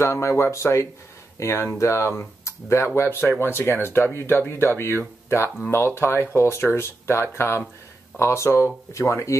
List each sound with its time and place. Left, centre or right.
0.0 s speech: left